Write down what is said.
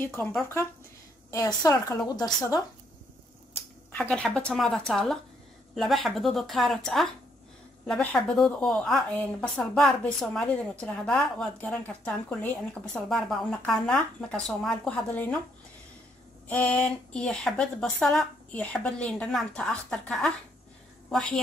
Cucumberka ee saladka lagu darsado. Xaggan xabad tamaada taala, laba xabadood oo carrot ah, laba xabadood oo ah basal baar bay Soomaalidanu tiraahdaa, waad garan kartaan kolley, anaka basal baar baa u naqaanaa markaan Soomaali ku hadlayno, iyo xabad basala iyo xabad liin dhanaanta akhtarka ah wax.